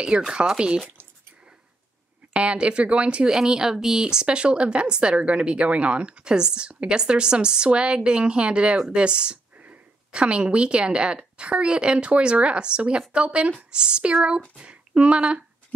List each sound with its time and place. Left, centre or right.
0.3 s a woman's voice: right
2.3 s a woman's voice: right
3.3 s a woman's voice: centre; by 15.4 s right